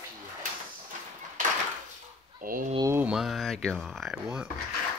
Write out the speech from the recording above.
Yes. Oh my god, what?